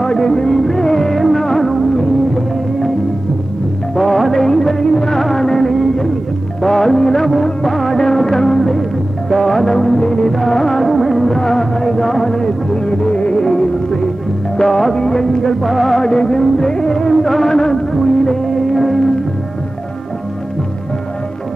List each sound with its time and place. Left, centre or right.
0.0 s music: centre
3.9 s music of bollywood: centre
6.6 s music: centre
7.4 s music of bollywood: centre
8.0 s music: centre
15.6 s music: centre
16.0 s music: centre
17.1 s music: centre